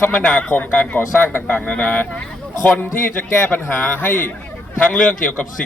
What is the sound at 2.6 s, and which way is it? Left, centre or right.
Speech, left.